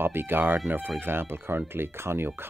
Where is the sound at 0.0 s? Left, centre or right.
Right.